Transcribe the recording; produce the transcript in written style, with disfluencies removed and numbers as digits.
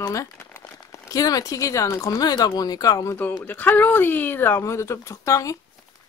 기름에 튀기지 않은 건면이다 보니까 아무래도 이제 칼로리를 아무래도 좀 적당히.